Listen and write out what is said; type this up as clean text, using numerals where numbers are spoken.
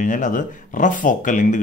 കഴിഞ്ഞാൽ അത് rough focal length.